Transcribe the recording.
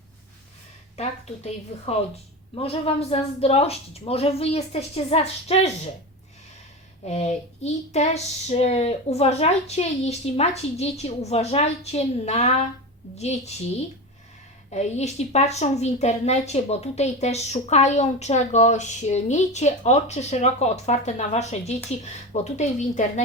Tak tutaj wychodzi. Może Wam zazdrościć, może Wy jesteście za szczerzy. I też uważajcie, jeśli macie dzieci, uważajcie na dzieci, jeśli patrzą w internecie, bo tutaj też szukają czegoś, miejcie oczy szeroko otwarte na wasze dzieci, bo tutaj w internecie.